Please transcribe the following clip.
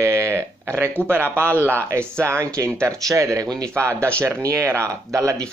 Recupera palla e sa anche intercedere, quindi fa da cerniera dalla difesa.